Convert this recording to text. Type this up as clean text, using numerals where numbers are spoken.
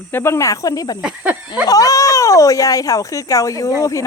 เดี๋ยวเบิ่งหน้าคนดิบัดนี้ โอ้ยายเฒ่าคือเก่าอยู่พี่